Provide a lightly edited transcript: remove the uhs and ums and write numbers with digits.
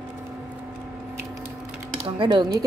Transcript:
Còn cái đường với cái.